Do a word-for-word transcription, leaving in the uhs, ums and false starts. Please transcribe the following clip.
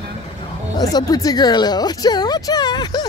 That's a pretty girl. Watch her, watch her.